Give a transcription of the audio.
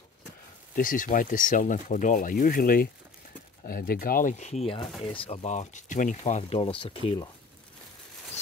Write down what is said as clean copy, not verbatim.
This is why they sell them for $1. Usually the garlic here is about $25 a kilo.